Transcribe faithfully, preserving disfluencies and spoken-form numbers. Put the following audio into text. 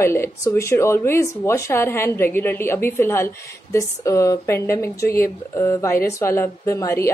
Toilet. So we should always wash our hand regularly. अभी फ़िलहाल this pandemic, जो ये वायरस वाला बीमारी।